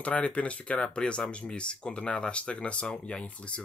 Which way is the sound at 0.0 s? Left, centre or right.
Left.